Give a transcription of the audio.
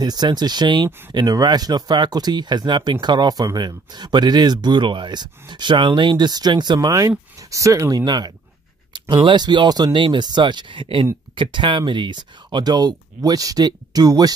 His sense of shame and the rational faculty has not been cut off from him, but it is brutalized. Shall I name this strength of mind? Certainly not. Unless we also name as such in Catamides, although through which